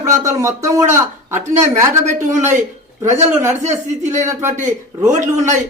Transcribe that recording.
ప్రాంతాలు మొత్తం కూడా అట్టనే మేటబెట్టి ఉన్నాయి. ప్రజలు నడిచే స్థితి లేనటువంటి రోడ్లు ఉన్నాయి.